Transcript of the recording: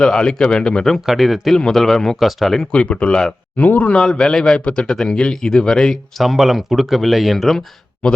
அளிக்க வேண்டும் என்றும் கடிதத்தில் முதல்வர் மு.க. ஸ்டாலின் குறிப்பிட்டுள்ளார். 100 நாள் வேலைவாய்ப்பு திட்டத்தின் கீழ் இதுவரை சம்பளம் கொடுக்கவில்லை என்றும்.